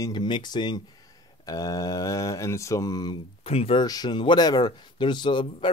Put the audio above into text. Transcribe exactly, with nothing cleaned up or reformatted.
Mixing, uh, and some conversion, whatever. There's a very